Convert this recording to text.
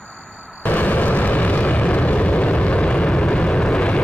(no speech)